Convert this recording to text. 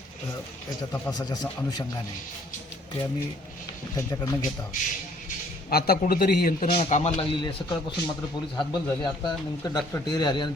त्याच्या तपासाच्या अनुषंगाने ते आम्ही त्यांच्याकडनं घेत आहोत. आता कुठेतरी ही यंत्रणा कामाला लागलेली आहे. सकाळपासून मात्र पोलीस हातबल झाले. आता नेमकं डॉक्टर टेरे आले आणि.